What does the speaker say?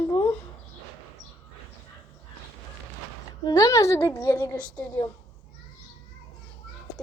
Bu. Neden özür bir yere gösteriyorum?